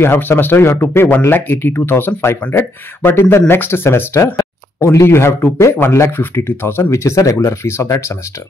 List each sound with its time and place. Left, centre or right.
0.0 s speech: left
7.3 s speech: left